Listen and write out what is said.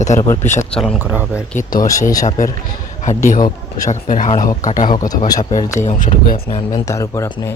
তার উপর পিশাচ চালন করা হবে আর কি। তো সেই সাপের হাড্ডি হোক, সাপের হাড় হোক, কাটা হোক, অথবা সাপের যেই অংশটুকুই আপনি আনবেন তার উপর আপনি